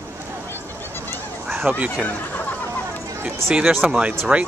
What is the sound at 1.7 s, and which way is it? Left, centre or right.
Speech, right.